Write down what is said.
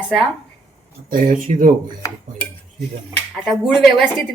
असा. आता ह्या शिजवूया आधी पहिला शिजवून. आता गूळ व्यवस्थित.